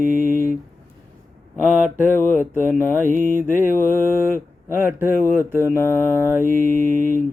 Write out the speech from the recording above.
आठवत नाही देव, आठवत नाही.